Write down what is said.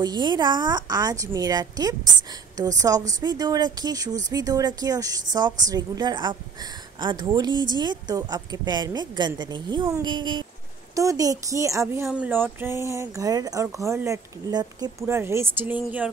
ये रहा आज मेरा टिप्स। तो सॉक्स भी धो रखिए, शूज़ भी धो रखिए और सॉक्स रेगुलर आप धो लीजिए तो आपके पैर में गंद नहीं होंगे। तो देखिए अभी हम लौट रहे हैं घर और घर लौट के पूरा रेस्ट लेंगे और।